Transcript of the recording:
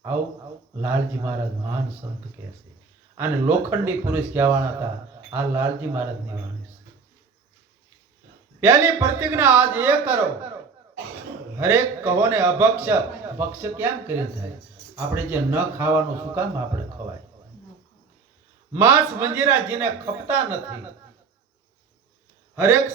આવું લાલજી મહારાજ મહાન સંત કહે છે. આને લોખંડી પુરુષ કહેવાના હતા. આ લાલજી મહારાજની વાણી છે. પહેલી પ્રતિજ્ઞા આજ એ કરો, હરેક કહો ને અભક્ષ. ભક્ષ કેમ કરી થાય? આપણે જે ન ખાવાનું શું કામ આપણે ખવાય? માંસ મંજીરા જેને ખપતા નથી. હરેક.